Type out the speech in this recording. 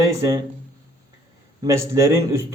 ise meslerin üstü.